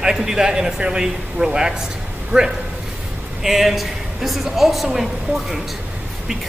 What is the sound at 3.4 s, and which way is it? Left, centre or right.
A woman's voice, centre.